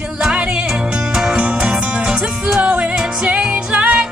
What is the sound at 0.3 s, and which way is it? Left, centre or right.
Music, right.